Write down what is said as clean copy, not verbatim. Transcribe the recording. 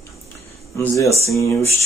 Vamos dizer assim, os